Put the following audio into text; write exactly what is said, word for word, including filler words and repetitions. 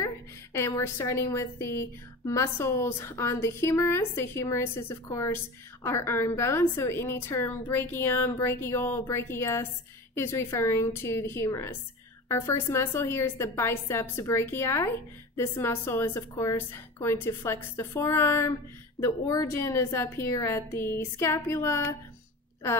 And we're starting with the muscles on the humerus. The humerus is, of course, our arm bone. So any term brachium, brachial, brachius is referring to the humerus. Our first muscle here is the biceps brachii. This muscle is, of course, going to flex the forearm. The origin is up here at the scapula. Uh,